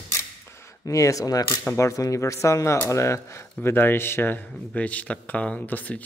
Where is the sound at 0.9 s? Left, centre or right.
Left.